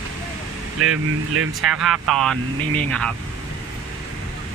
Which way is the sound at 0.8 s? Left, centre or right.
Right.